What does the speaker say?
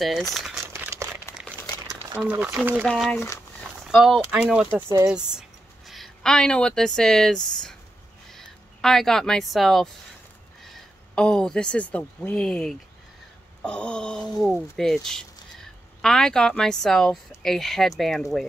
Is one little Temu bag. Oh, I know what this is. I know what this is. I got myself, oh, this is the wig. Oh, bitch. I got myself a headband wig.